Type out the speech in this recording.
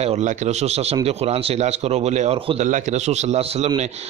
और अल्लाह के रसूल सल्लल्लाहु अलैहि वसल्लम ने कुरान से इलाज करो बोले, और ख़ुद अल्लाह के रसूल सल्लल्लाहु अलैहि वसल्लम ने।